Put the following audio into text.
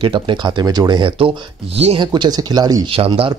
अपने खाते में जोड़े हैं। तो ये हैं कुछ ऐसे खिलाड़ी शानदार।